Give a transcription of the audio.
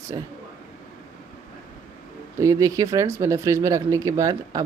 से। तो ये देखिए फ्रेंड्स, मैंने फ्रिज में रखने के बाद अब।